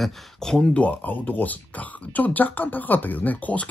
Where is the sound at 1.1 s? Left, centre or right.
Left.